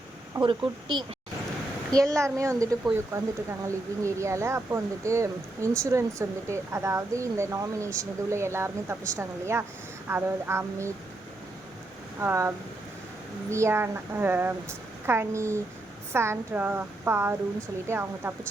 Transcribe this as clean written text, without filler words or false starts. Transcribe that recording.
ஒரு குட்டி எல்லாருமே வந்துட்டு போய் உட்காந்துட்டு இருக்காங்க லிவிங் ஏரியாவில். அப்போ வந்துட்டு இன்சூரன்ஸ் வந்துட்டு, அதாவது இந்த நாமினேஷன் இதுவில் எல்லாருமே தப்பிச்சிட்டாங்க இல்லையா? அதாவது அமித், வியான், கனி, சாண்ட்ரா, பாருன்னு சொல்லிட்டு அவங்க தப்பிச்சு.